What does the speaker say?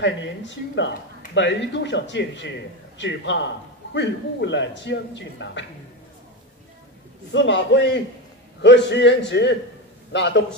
还年轻呢，没多少见识，只怕会误了将军呐。司马徽和徐元直，那都。